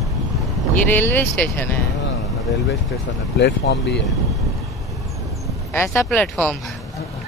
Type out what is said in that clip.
ये railway station है। हाँ, रेलवे स्टेशन है, प्लेटफॉर्म भी है। ऐसा प्लेटफॉर्म।